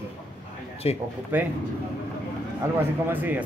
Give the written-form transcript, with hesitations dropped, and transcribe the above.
Sí. Ocupé. Algo así como así.